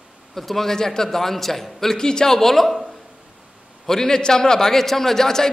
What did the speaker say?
তোমার কাছে একটা দান চাই। বলে কি চাও বলো? হরিণের চামড়া, বাঘের চামড়া, যা চাইবে।